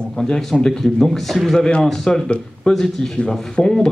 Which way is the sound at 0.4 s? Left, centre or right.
Centre.